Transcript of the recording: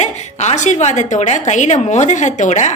ஆசீர்வாதத்தோட கையில மோதகத்தோட.